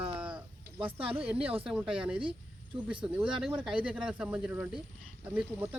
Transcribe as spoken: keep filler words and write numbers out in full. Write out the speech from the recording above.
బస్తాలు ఎన్ని అవసరం ఉంటాయి అనేది చూపిస్తుంది. ఉదాహరణకి మనకు ఐదు ఎకరాలకు సంబంధించినటువంటి మీకు మొత్తం.